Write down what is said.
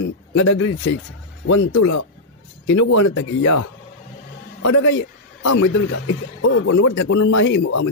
Ngada grade 6, 1-2 la, kinukuha na tag-iya. Ada kay, amo ito ka, oo, kuno, waray kuno mahimo, amo.